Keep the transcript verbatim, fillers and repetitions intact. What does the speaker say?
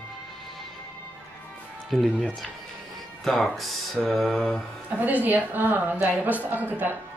Или нет? Так, с, э, А подожди, а, да, я просто, а как это?